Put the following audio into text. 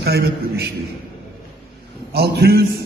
Kaybetmemiştir. 600.